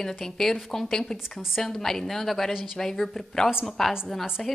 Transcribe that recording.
No tempero, ficou um tempo descansando, marinando. Agora a gente vai vir pro próximo passo da nossa